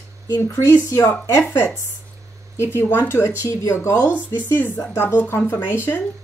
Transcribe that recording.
Increase your efforts if you want to achieve your goals. This is double confirmation.